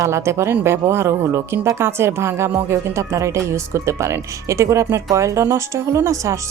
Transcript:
জ্বালাতে পারেন, ব্যবহারও হলো, কিংবা কাঁচের ভাঙা মগেও কিন্তু আপনারা এটা ইউজ করতে পারেন। এতে করে আপনার কয়েলটাও নষ্ট হলো না,